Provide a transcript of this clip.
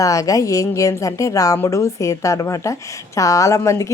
అలాగా ఏం గేమ్స్ అంటే రాముడు సీత అనమాట. చాలా మందికి.